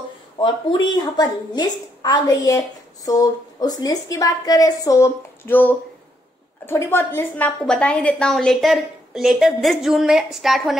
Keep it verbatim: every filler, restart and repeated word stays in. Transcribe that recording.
और पूरी यहाँ पर लिस्ट आ गई है। सो, उस लिस्ट की बात करें सो जो थोड़ी बहुत लिस्ट मैं आपको बता ही देता हूँ। Letter letter this जून में स्टार्ट होने।